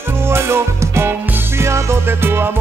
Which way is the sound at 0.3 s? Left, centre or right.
Right.